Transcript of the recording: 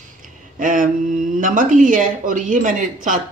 नमक लिया है और ये मैंने साथ।